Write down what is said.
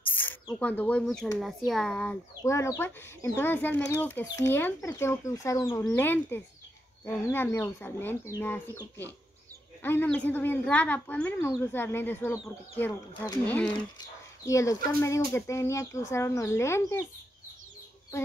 O cuando voy mucho así al pueblo, pues. Entonces él me dijo que siempre tengo que usar unos lentes. Pero a mí me da miedo usar lentes, me da así como que, ay, no, me siento bien rara, pues a mí no me gusta usar lentes solo porque quiero usar lentes. Y el doctor me dijo que tenía que usar unos lentes. Pues.